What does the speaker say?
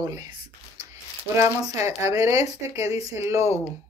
Ahora vamos a ver este que dice lobo.